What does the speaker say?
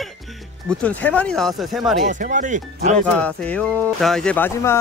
무튼 3마리 나왔어요. 3마리. 3마리. 들어가세요. 자, 이제 마지막.